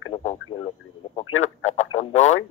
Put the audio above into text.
Que no confía en lo que viene, no confía en lo que está pasando hoy.